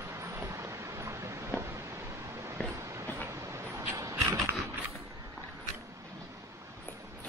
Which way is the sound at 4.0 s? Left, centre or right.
Right.